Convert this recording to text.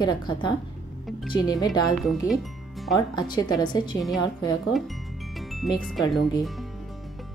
रखा था चीनी में डाल दूँगी और अच्छे तरह से चीनी और खोया को मिक्स कर लूँगी।